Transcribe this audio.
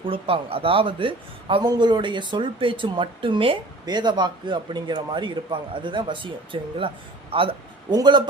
கொடுப்பாங்க. அதாவது அவங்களுடைய சொல் பேச்சு மட்டுமே வேத வாக்கு அப்படிங்கிற மாதிரி இருப்பாங்க. அதுதான் வசியம், சரிங்களா? அது உங்களை.